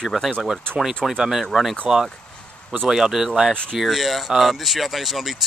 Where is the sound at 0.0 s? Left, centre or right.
Centre.